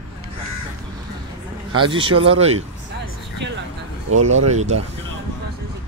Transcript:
Hagi și Olăroiu. Da, și celălalt. Olăroiu, da.